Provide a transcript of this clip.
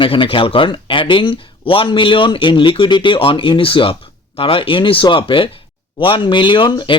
এখানে খেয়াল করেন, adding 1 million in liquidity on Uniswap। তারা ইউনিসোয়াপে 1 মিলিয়ন।